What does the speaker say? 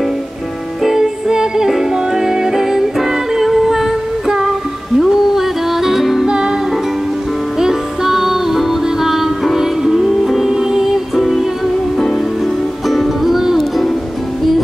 Is even more than anyone that you were gonna end. It's all that I can give to you. Love is.